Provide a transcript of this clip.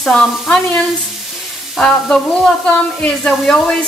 Some onions. The rule of thumb is that we always